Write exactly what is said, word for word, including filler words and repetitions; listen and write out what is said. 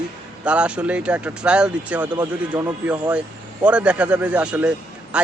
তারা আসলে এটা একটা ট্রায়াল দিচ্ছে, হয়তোবা যদি জনপ্রিয় হয় পরে দেখা যাবে যে আসলে।